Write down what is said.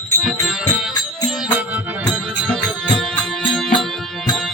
(no speech)